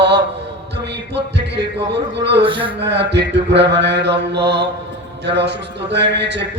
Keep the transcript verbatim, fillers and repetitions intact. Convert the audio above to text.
তুমি প্রত্যেকের কবরগুলো জান্নাতের টুকরা বানায় দাও আল্লাহ। যারা অসুস্থতায় রয়েছে।